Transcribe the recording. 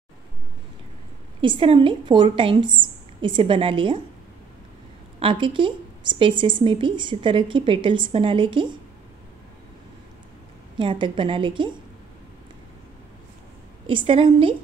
इस तरह हमने 4 टाइम्स इसे बना लिया। आगे के स्पेसेस में भी इसी तरह के पेटल्स बना लेंगे, यहाँ तक बना लेंगे। इस तरह हमने।